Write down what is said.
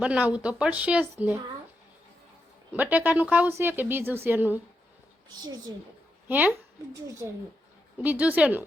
બનાવવું તો પડશે જ ને. બટેકાનું ખાવું છે કે બીજું શેનું? હે, બીજું શેનું?